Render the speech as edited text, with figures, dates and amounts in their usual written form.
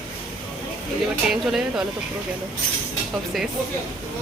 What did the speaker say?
যদি এবার ট্রেন চলে যায় তাহলে তো পুরো গেল, সব শেষ।